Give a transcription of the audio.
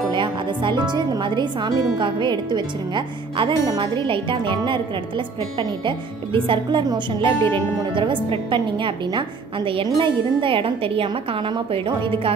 இல்லையா, அதை சலிச்சு இந்த மாதிரி சாமி ரூம்காகவே எடுத்து வச்சுருங்க. அதை இந்த மாதிரி லைட்டாக அந்த எண்ணெய் இருக்கிற இடத்துல ஸ்ப்ரெட் பண்ணிவிட்டு இப்படி சர்க்குலர் மோஷனில் இப்படி 2-3 தடவை ஸ்ப்ரெட் பண்ணிங்க அப்படின்னா அந்த எண்ணெய் இருந்த இடம் தெரியாமல் காணாமல் போயிடும். இதுக்காக.